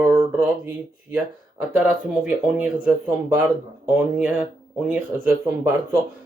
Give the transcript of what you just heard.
Robić je, a teraz mówię o nich, że są bardzo.